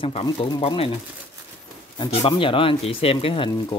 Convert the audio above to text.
Sản phẩm của bong bóng này nè, anh chị bấm vào đó anh chị xem cái hình của.